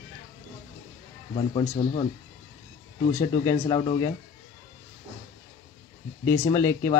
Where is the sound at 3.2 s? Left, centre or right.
Centre.